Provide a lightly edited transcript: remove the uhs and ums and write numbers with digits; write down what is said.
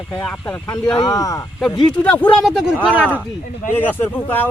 আত্মাটা ঠান্ডি হয়। তো ডিউটিটা পুরা মতো করে করা ডিউটি। এই গাছের পোকা।